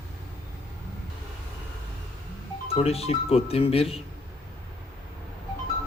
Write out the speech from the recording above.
थोडीशी कोथिंबीर.